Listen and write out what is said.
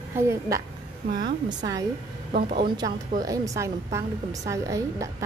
ហើយយើងដាក់មកម្សៅបងប្អូនចង់ធ្វើអីម្សៅនំប៉័ងឬក៏ម្សៅអីដាក់។